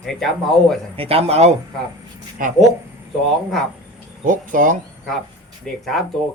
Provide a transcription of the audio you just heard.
ให้จำเอาว่าซั่น ให้จำเอา ครับ ครับ 62ครับ 62 ครับ เด็กสามตัว